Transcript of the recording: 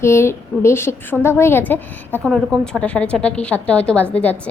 বেশ একটু সন্ধ্যা হয়ে গেছে, এখন ওরকম 6টা 6:30 কি 7টা হয়তো বাজতে যাচ্ছে।